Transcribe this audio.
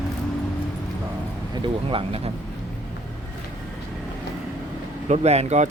ก็ให้ดูข้างหลังนะครับ รถแวนก็